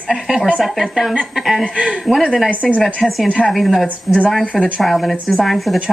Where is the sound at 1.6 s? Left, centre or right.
Centre.